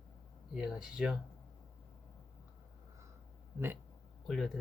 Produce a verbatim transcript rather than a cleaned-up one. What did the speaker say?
이해가시죠? 네, 올려드렸습니다.